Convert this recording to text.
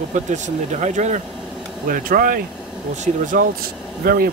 We'll put this in the dehydrator, let it dry. We'll see the results. Very